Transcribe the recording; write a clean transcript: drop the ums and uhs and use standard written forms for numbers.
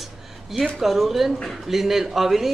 Եւ կարող են լինել ավելի։